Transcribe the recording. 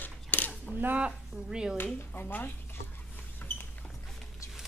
Not really, Omar.